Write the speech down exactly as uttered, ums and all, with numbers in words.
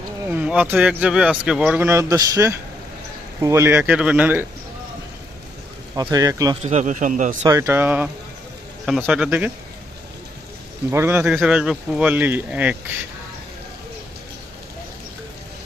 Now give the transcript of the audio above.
অথই এক যাবে আজকে বরগুনার উদ্দেশ্যে পূবালী একের ব্যানারে। অথই এক লঞ্চটি যাবে সন্ধ্যা ছয়টা সন্ধ্যা ছয়টার দিকে। বরগুনা থেকে ছেড়ে আসবে পূবালী এক।